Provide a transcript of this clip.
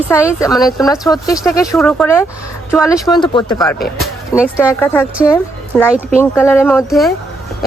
Size, মানে তোমরা 36 থেকে শুরু করে 44 পর্যন্ত পরতে পারবে। নেক্সট একটা থাকছে লাইট পিঙ্ক কালারের মধ্যে।